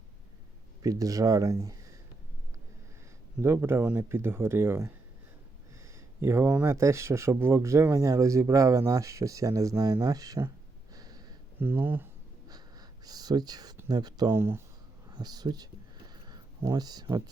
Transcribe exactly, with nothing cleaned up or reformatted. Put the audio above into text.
Піджарені. Добре вони підгоріли. І головне те, що, що блок живлення розібрали на щось, я не знаю на що. Ну, суть не в тому. А суть ось от.